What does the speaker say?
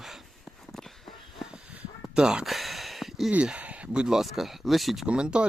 Так. І, будь ласка, лишіть коментар.